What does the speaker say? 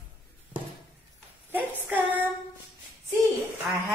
Let's come. See, I have.